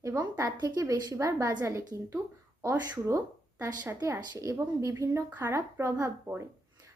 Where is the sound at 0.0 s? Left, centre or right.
Right.